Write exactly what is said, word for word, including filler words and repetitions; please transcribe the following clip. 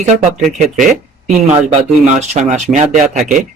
অঙ্গীকারপত্রের ক্ষেত্রে তিন মাস বা দুই মাস, ছয় মাস মেয়াদ দেওয়া থাকে।